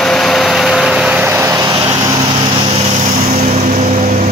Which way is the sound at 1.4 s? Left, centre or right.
Right.